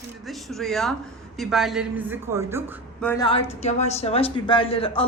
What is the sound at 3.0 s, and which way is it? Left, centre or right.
Speech, centre.